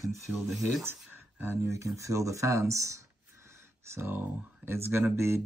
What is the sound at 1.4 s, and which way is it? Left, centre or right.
Speech, right.